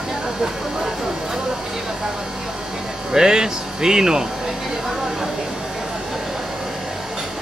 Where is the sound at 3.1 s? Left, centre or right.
Centre.